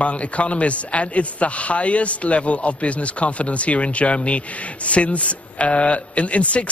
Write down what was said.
Among economists, and it's the highest level of business confidence here in Germany since in 6